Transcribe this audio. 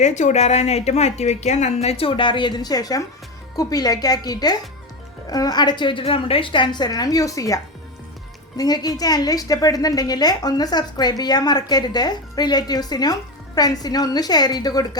ചൂടാറാനായിട്ട് മാറ്റി വയ്ക്കുക. നന്നായി ചൂടാറിയതിന് ശേഷം കുപ്പിയിലേക്ക് ആക്കിയിട്ട് അടച്ചു വെച്ചിട്ട് നമ്മുടെ ഇഷ്ടാനുസരണം യൂസ് ചെയ്യാം. നിങ്ങൾക്ക് ഈ ചാനൽ ഇഷ്ടപ്പെടുന്നുണ്ടെങ്കിൽ ഒന്ന് സബ്സ്ക്രൈബ് ചെയ്യാൻ മറക്കരുത്. റിലേറ്റീവ്സിനും ഫ്രണ്ട്സിനും ഒന്ന് ഷെയർ ചെയ്ത് കൊടുക്കുക.